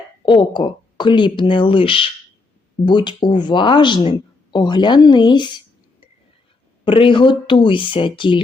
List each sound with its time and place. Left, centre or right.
0.3 s speech: centre
6.8 s speech: centre